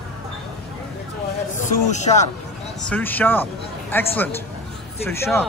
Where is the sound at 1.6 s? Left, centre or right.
Left.